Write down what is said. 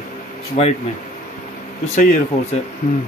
White में, जो सही एयरफोर्स है।